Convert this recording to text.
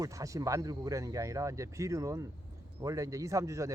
다시 만들고 그러는 게 아니라 이제 비료는 원래 이제 2, 3주 전에.